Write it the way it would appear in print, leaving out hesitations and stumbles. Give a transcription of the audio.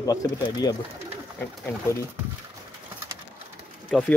बस से बचाई दी अब इनको जी। काफ़ी।